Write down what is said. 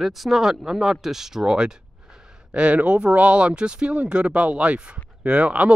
It's not, I'm not destroyed. And overall, I'm just feeling good about life. You know, I'm a